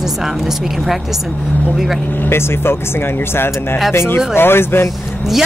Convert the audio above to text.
This week in practice, and we'll be ready. Basically focusing on your side of the net. Absolutely. Thing you've always been.